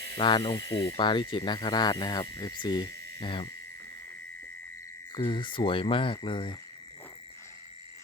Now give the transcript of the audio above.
ลานองค์ปู่ปาริจิตนาคราชนะครับ FC นะครับ คือสวยมากเลย